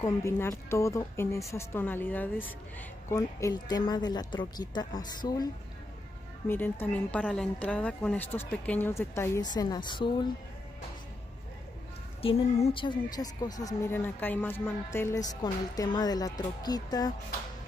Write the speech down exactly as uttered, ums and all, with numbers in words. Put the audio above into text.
Combinar todo en esas tonalidades con el tema de la troquita azul. Miren también para la entrada con estos pequeños detalles en azul. Tienen muchas, muchas cosas. Miren, acá hay más manteles con el tema de la troquita.